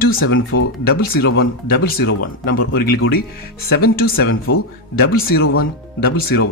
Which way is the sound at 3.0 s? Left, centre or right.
Left.